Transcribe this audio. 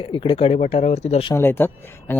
इकडे कडेपठारावरती दर्शनाला येतात आणि.